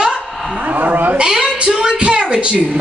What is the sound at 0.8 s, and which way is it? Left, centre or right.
Cat, right.